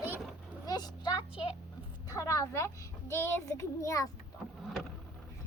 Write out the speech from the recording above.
Wjeżdżacie w trawę, gdzie jest gniazdo.